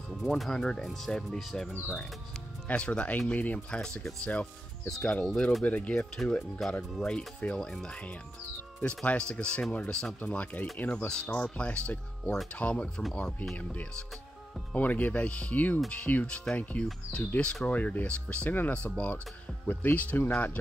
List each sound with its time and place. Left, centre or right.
0.1 s speech: centre
2.7 s speech: centre